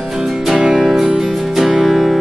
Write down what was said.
(no speech)